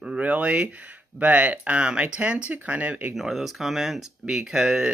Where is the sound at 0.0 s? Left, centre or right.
Right.